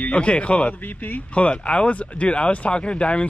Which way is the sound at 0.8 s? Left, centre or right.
Left.